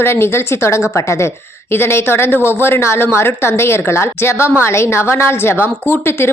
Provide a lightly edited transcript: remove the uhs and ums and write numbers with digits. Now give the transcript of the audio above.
நிகழ்ச்சி தொடங்கப்பட்டது. இதனைத் தொடர்ந்து ஒவ்வொரு நாளும் அருட்தந்தையர்களால் ஜெபமாலை, நவநாள் ஜெபம், கூட்டு.